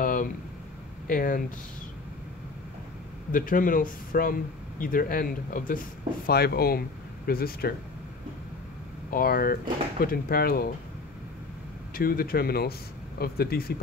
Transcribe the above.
And the terminals from either end of this 5 ohm resistor are put in parallel to the terminals of the DC